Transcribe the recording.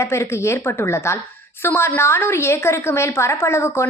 வெள்ளப்பெருக்கு ஏற்பட்டுள்ளதால் சுமார் 400 ஏக்கருக்கு மேல் பரப்பளவு கொண்ட.